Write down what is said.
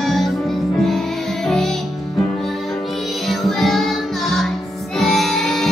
Mary, but he will not stay.